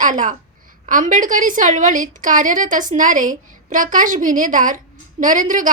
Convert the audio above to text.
आला. आंबेडकरी चळवळीत कार्यरत असणारे प्रकाश भिनेदार, नरेंद्र.